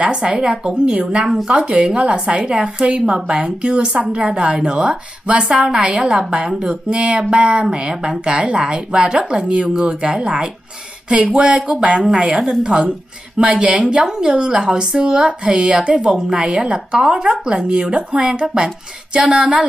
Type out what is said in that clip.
Đã xảy ra cũng nhiều năm, có chuyện đó là xảy ra khi mà bạn chưa sanh ra đời nữa, và sau này là bạn được nghe ba mẹ bạn kể lại và rất là nhiều người kể lại. Thì quê của bạn này ở Ninh Thuận, mà dạng giống như là hồi xưa thì cái vùng này là có rất là nhiều đất hoang các bạn, cho nên.